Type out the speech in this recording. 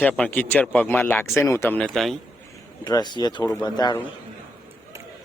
છે, પણ કિચડ પગમાં લાગશે ને. હું તમને ત્યાં દ્રશ્ય થોડું બતાડું.